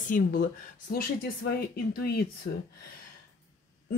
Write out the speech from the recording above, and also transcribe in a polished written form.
Символы, слушайте свою интуицию.